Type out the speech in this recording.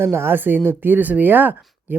ನನ್ನ ಆಸೆಯನ್ನು ತೀರಿಸುವೆಯಾ?